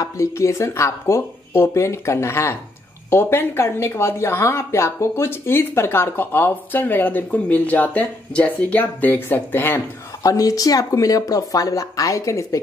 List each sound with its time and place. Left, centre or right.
0.0 s speech: left
10.2 s speech: left